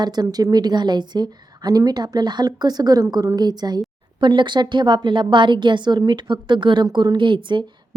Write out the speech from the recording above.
4 चमचे मीठ घालायचे आणि मीठ आपल्याला हलकंसं गरम करून घ्यायचं आहे. पण लक्षात ठेवा, आपल्याला बारीक गॅसवर मीठ फक्त गरम करून घ्यायचे.